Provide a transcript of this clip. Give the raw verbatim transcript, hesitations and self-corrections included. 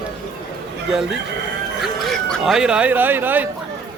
Geldik. Hayır hayır hayır hayır.